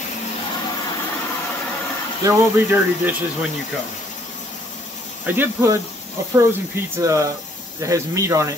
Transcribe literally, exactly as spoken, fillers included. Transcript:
There will be dirty dishes when you come. I did put a frozen pizza that has meat on it.